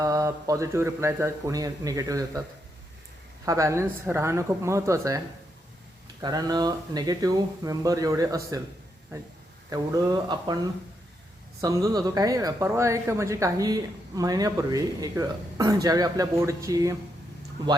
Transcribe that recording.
Positive reply देतात, कोणी negative देतात. हा बॅलन्स राहणं खूप महत्त्वाचं आहे, कारण निगेटिव्ह मेंबर जेवढे असेल तेवढं आपण समजून जातो. काही परवा एक म्हणजे काही महिन्यापूर्वी एक ज्यावेळी आपल्या बोर्डची.